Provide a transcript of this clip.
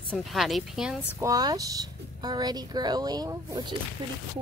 Some pattypan squash already growing, which is pretty cool.